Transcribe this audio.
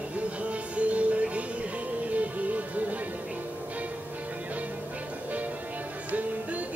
हासिल लगी है यही धुन।